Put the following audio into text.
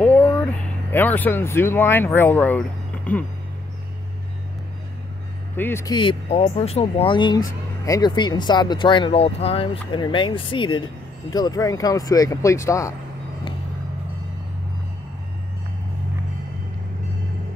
Aboard Emerson Zooline Railroad. Please keep all personal belongings and your feet inside the train at all times and remain seated until the train comes to a complete stop.